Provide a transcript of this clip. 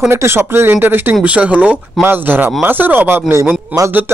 এখন একটি সবচেয়ে ইন্টারেস্টিং বিষয় হলো মাছ ধরা। মাছের অভাব নেই, মাছ ধরতে।